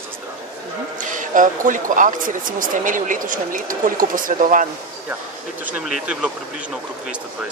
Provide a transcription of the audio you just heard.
Za zdravje. Koliko akcij recimo ste imeli v letošnjem letu, koliko posredovanj? Ja, v letošnjem letu je bilo približno okrog 220.